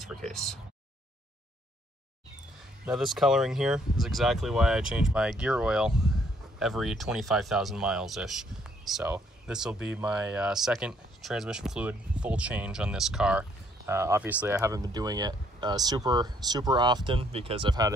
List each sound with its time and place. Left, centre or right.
0.0 s speech: centre
2.8 s speech: centre